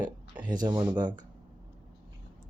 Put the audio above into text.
হেজামার দাগ।